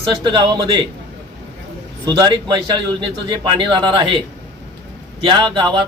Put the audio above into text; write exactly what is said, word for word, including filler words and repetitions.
एकसष्ट गावामध्ये सुधारित म्हैसाळ योजनेचं जे पाणी जाणार आहे, त्या गावात.